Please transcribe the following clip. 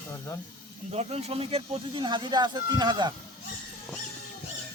10 জন শ্রমিকের প্রতিদিন হাজিরা আছে 3000।